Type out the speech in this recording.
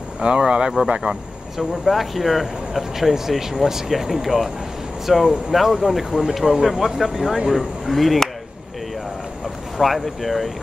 All right, we're back on. So we're back here at the train station once again in Goa. So now we're going to Coimbatore. What's that behind you? We're meeting a private dairy.